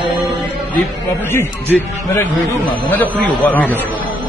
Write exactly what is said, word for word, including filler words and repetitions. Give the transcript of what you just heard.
जी बापू जी जी मेरा एक वीडियो बना दूंगा जब फ्री होगा। ठीक है।